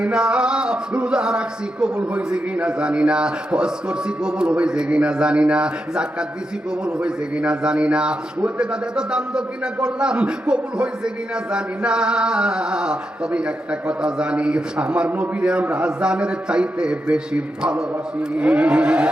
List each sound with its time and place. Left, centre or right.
0.0 s speech: centre